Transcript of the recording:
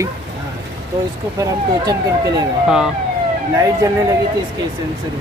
हाँ, तो इसको फिर हम टोचन करके ले गए। हाँ। लाइट जलने लगी थी इसके सेंसर।